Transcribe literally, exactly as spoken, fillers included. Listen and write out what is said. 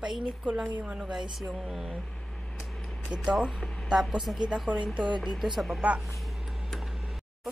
Painit ko lang yung ano guys, yung ito. Tapos nakita ko rin to dito sa baba.